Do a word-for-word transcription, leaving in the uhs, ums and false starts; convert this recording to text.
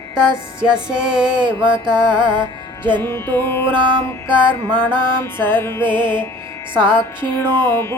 తస్య సేవకా జంతూనాం కర్మణాం సర్వే సాక్షిణో.